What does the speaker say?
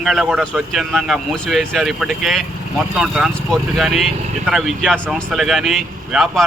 అంగళ్ళు కూడా స్వచ్ఛందంగా మూసివేశారు. ఇప్పటికే మొత్తం ట్రాన్స్పోర్ట్ కానీ, ఇతర విద్యా సంస్థలు కానీ, వ్యాపార.